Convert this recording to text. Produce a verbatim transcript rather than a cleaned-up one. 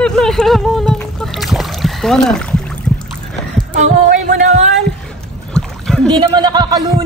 Nalamunan ko. Kuha na. Ang O A mo naman. Hindi naman nakakalunod.